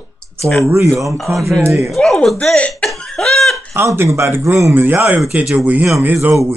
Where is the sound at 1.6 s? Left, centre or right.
Right.